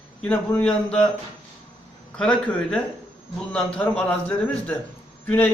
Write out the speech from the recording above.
Yine bunun yanında Karaköy'de bulunan tarım arazilerimiz de Güney.